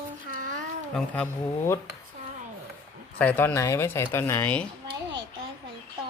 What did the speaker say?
รองเท้า รองเท้าบูท ใช่ ใส่ตอนไหนไว้ใส่ตอนไหน เอาไว้ใส่ตอนฝนต